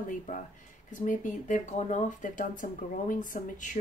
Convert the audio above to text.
Libra, because maybe they've gone off, they've done some growing, some maturing.